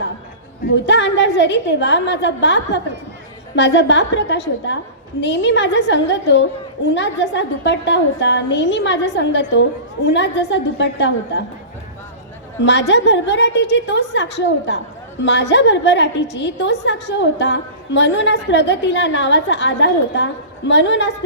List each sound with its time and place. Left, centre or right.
0.9 s a woman's voice: left
12.9 s a woman's voice: left